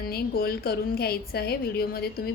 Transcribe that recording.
गोल करून घ्यायचं आहे. व्हिडिओमध्ये तुम्ही.